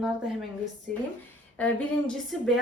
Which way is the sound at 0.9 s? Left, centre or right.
Centre.